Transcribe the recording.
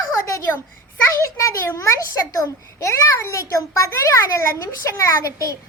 സാഹോദര്യവും സഹിഷ്ണുതയും മനുഷ്യത്വവും എല്ലാവരിലേക്കും പകരുവാനുള്ള നിമിഷങ്ങളാകട്ടെ.